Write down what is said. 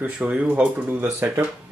To show you how to do the setup.